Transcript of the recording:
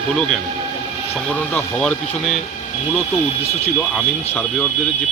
হলো কেন? সংগঠনটা হওয়ার পিছনে মূলত উদ্দেশ্য ছিল আমিন সার্ভেয়রদের যে